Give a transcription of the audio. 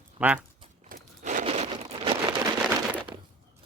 มา